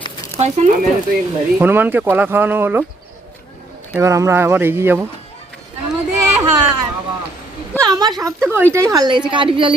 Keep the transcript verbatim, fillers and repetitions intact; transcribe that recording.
পয়সা নেই। হনুমানকে কলা খাওয়ানো হলো, এবার আমরা আবার এগিয়ে যাব। আমাদের হাত আমার সব থেকে ওইটাই ভালো লেগেছে, কাঠবিড়ালি।